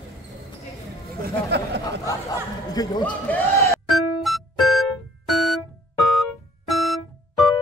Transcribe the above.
이게 연출.